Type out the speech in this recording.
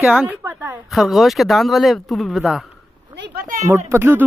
के आंख, नहीं पता है। खरगोश के दांत वाले तू भी बता। नहीं पता है। पतलू तू।